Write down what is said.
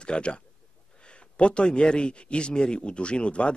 Izgrađa. Po toj mjeri izmjeri u dužinu 20.